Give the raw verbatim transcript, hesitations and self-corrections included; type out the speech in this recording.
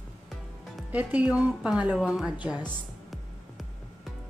Ito yung pangalawang adjust.